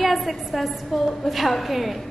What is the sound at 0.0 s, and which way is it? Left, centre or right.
A woman's voice, centre.